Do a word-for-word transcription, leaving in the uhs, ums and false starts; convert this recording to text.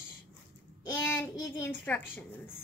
And easy instructions.